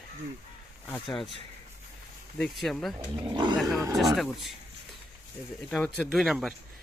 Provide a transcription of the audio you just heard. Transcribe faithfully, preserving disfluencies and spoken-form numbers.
জি। আচ্ছা আচ্ছা, দেখছি আমরা, দেখানোর চেষ্টা করছি। এই যে এটা হচ্ছে দুই নাম্বার।